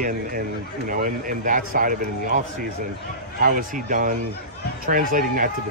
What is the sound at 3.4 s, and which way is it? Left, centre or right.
Speech, right.